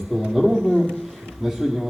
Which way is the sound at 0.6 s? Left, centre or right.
Centre.